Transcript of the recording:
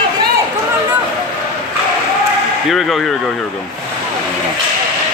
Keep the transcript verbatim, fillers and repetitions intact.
Here we go, here we go, here we go.